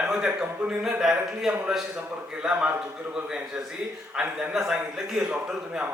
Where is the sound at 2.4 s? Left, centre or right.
Centre.